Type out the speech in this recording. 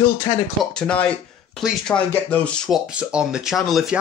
Till 10 o'clock tonight, please try and get those swaps on the channel. If you